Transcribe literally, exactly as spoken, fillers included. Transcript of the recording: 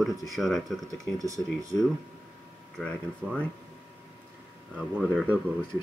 It's a shot I took at the Kansas City Zoo, dragonfly. Uh, one of their hippos just